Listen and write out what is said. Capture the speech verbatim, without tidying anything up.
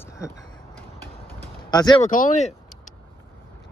That's it, we're calling it.